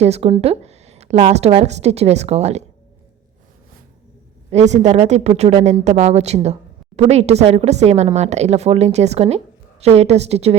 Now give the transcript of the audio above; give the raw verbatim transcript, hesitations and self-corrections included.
చేసుకుంటూ లాస్ట్ వరకు స్టిచ్ వేసుకోవాలి. వేసిన తర్వాత ఇప్పుడు చూడండి ఎంత బాగా వచ్చిందో. ఇప్పుడు ఇటు సైడ్ కూడా సేమ్ అనమాట. ఇలా ఫోల్డింగ్ చేసుకొని స్ట్రేట్ స్టిచ్.